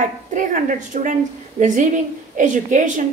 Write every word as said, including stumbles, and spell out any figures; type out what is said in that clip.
Three hundred students receiving education.